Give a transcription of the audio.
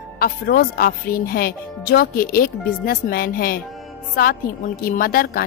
अफरोज आफरीन है, जो कि एक बिजनेसमैन हैं। साथ ही उनकी मदर का